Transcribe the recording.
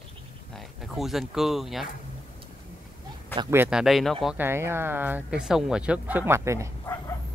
Đấy, cái khu dân cư nhá. Đặc biệt là đây nó có cái sông ở trước mặt đây này.